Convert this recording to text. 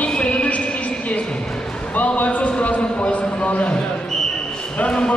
Предыдущих технических действий. Балл бойцу с красным поясом. Продолжаем. В данном